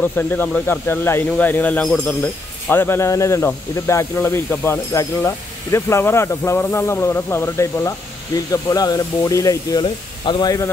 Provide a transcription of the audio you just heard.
നമ്മൾ കറക്റ്റായിട്ട് ലൈനും കാര്യങ്ങളെല്ലാം കൊടുത്തിട്ടുണ്ട്. അതേപോലെ തന്നെ ഇതുണ്ടോ, ഇത് ബാക്കിലുള്ള വീൽ കപ്പാണ്. ബാക്കിലുള്ള ഇത് ഫ്ലവർ ആട്ടോ, ഫ്ലവർ എന്നാണ് നമ്മൾ പറയുന്നത്. ഫ്ലവർ ടൈപ്പുള്ള വീൽ കപ്പുകൾ, അതുപോലെ ബോഡി ലൈറ്റുകൾ, അതുമായി.